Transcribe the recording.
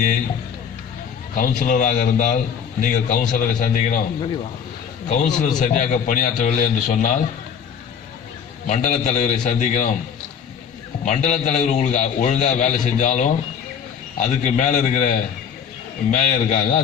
கவுன்சிலராக இருந்தால் நீங்கள் கவுன்சிலரை சந்திக்கணும். கவுன்சிலர் சரியாக பணியாற்றவில்லை என்று சொன்னால் மண்டல தலைவரை சந்திக்கணும். மண்டல தலைவர் உங்களுக்கு ஒழுங்காக வேலை செஞ்சாலும் அதுக்கு மேலே இருக்கிற மேயர் இருக்காங்க.